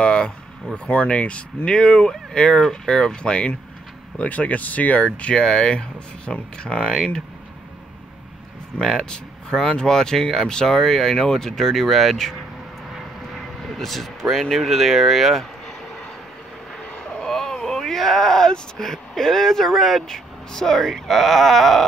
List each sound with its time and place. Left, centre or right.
0.0 s a sound: centre
0.8 s speech: left
8.7 s speech: centre
13.7 s speech: centre
17.0 s speech: centre